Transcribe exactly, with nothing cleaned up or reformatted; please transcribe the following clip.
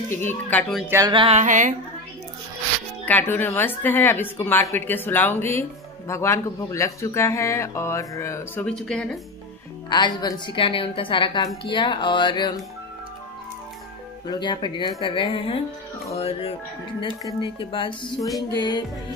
TV cartoon चल रहा है, कार्टून में मस्त है। अब इसको मार पीट के सुलाऊंगी। भगवान को भोग लग चुका है और सो भी चुके हैं ना। आज वंशिका ने उनका सारा काम किया और हम लोग यहाँ पर डिनर कर रहे हैं और डिनर करने के बाद सोएंगे।